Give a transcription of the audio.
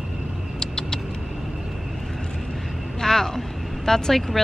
Wow, that's like really